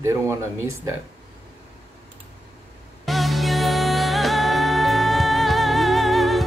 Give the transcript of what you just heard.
They don't want to miss that.